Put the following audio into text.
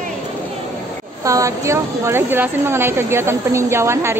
Pak Wakil, boleh jelasin mengenai kegiatan peninjauan hari